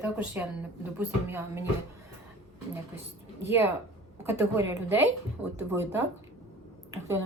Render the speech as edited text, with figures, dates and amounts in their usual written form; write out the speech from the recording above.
Також я, допустим, мені якось є категорія людей, от ви, так? Хто.